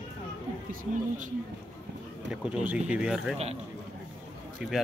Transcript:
ଦେଖୁଛୁ ବସିକି ପିଭିଆର୍ରେ। ପିଭିଆର୍।